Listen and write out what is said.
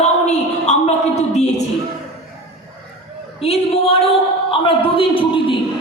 দাওনি, আমরা কিন্তু দিয়েছি। ঈদ মুবারক আমরা দুদিন ছুটি দিই।